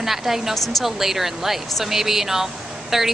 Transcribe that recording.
Not diagnosed until later in life. So maybe, 30,